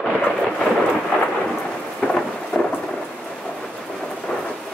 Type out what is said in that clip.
(no speech)